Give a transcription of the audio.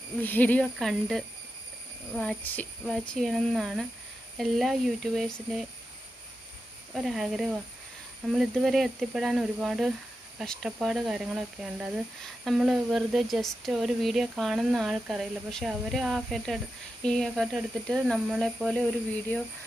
Video കണ്ട് watch ചെയ്യണമെന്നാണ് എല്ലാ യൂട്യൂബേഴ്സിന്റെ ഒരാഗ്രഹമാണ്. നമ്മളിതുവരെ എത്തിപ്പെടാൻ ഒരുപാട് കഷ്ടപ്പാട് കാര്യങ്ങളൊക്കെ ഉണ്ട്. അത് നമ്മൾ വെറുതെ ജസ്റ്റ് ഒരു വീഡിയോ കാണുന്ന ആൾക്കറിയില്ല. പക്ഷേ അവർ ഈ എഫേർട്ട് എടുത്തിട്ട് നമ്മളെപ്പോലെ ഒരു വീഡിയോ.